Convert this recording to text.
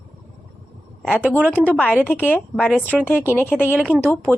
এতগুলো কিন্তু বাইরে থেকে বা রেস্টুরেন্ট থেকে কিনে খেতে গেলে কিন্তু।